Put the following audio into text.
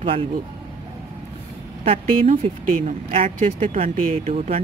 12, 13 15 add చేస్తే 28.